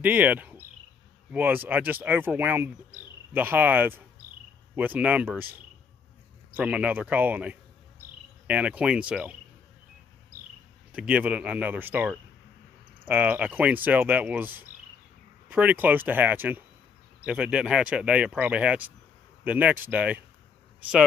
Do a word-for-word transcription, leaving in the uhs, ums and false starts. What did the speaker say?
Did was I just overwhelmed the hive with numbers from another colony and a queen cell to give it another start. Uh, a queen cell that was pretty close to hatching. If it didn't hatch that day, it probably hatched the next day. So